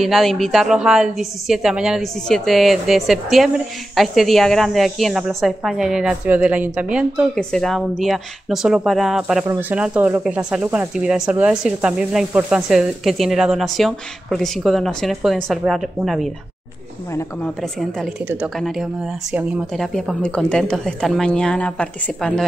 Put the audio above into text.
Y nada, invitarlos al 17, a mañana 17 de septiembre, a este día grande aquí en la Plaza de España y en el atrio del Ayuntamiento, que será un día no solo para promocionar todo lo que es la salud con actividades saludables, sino también la importancia que tiene la donación, porque 5 donaciones pueden salvar una vida. Bueno, como presidenta del Instituto Canario de Hemodonación y Hemoterapia, pues muy contentos de estar mañana participando.